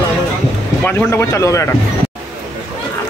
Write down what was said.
5 ঘন্টা পর চালু হবে এটা।